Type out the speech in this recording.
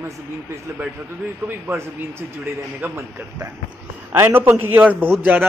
मैं ज़मीन पे इसलिए बैठ रहा था क्योंकि कभी एक बार ज़मीन से जुड़े रहने का मन करता है। I know पंखे की आवाज़ बहुत ज़्यादा।